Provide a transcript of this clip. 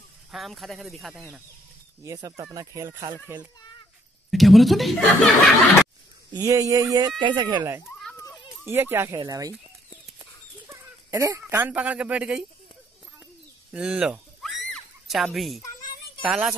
हाँ, आम खाते खाते दिखाते हैं ना। ये सब तो अपना खेल खाल खेल। क्या बोला तूने? ये कैसा खेल है? ये क्या खेल है भाई? अरे कान पकड़ के बैठ गई। लो चाबी ताला।